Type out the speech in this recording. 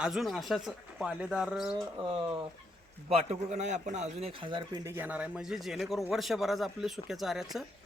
अजून अशाच पालेदार बाटुकू का नाही आपण अजून 1000 पेंडी घेणार आहे, म्हणजे जेणेकरून वर्षभराचं आपले सुक्या चाऱ्याचं.